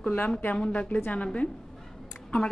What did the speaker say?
করলাম, কেমন লাগলে জানাবেন। আমার।